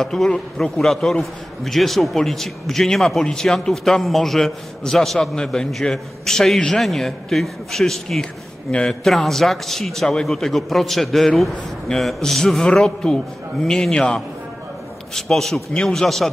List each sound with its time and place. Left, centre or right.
0.0 s a man's voice: centre